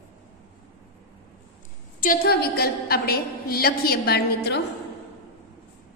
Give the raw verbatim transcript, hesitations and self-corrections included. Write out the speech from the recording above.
ચોથો વિકલ્પ આપણે લખીએ બાળમિત્રો.